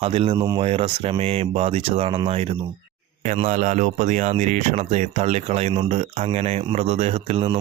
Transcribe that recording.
അതിൽ നിന്നും വൈറസ് രമയെ ബാധിച്ചതാണെന്നായിരുന്നു. എന്നാൽ അലോപ്പതി ആ നിരീക്ഷണത്തെ തള്ളിക്കളയുന്നുണ്ട്. അങ്ങനെ മൃതദേഹത്തിൽ നിന്നും.